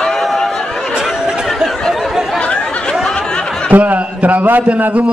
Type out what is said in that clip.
Τώρα τραβάτε να δούμε.